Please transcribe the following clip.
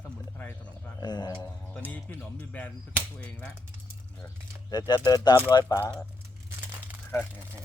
สมุนไพรถนอมรัก เออ ตอนนี้พี่หนอมมีแบรนด์เป็นของตัวเองแล้ว เดี๋ยวจะเดินตามรอยป๋า